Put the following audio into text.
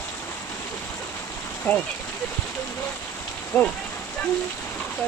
Go. Go.